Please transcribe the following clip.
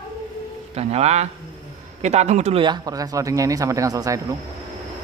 Sudah nyala. Kita tunggu dulu ya proses loadingnya ini sampai dengan selesai dulu.